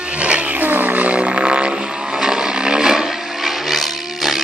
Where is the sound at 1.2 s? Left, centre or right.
Centre.